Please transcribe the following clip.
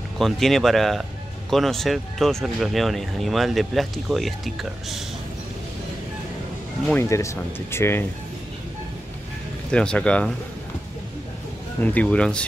Contiene para conocer todo sobre los leones, animal de plástico y stickers. Muy interesante, che. ¿Qué tenemos acá? Un tiburón.